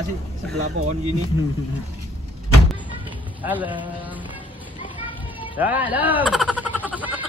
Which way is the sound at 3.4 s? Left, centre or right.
Centre.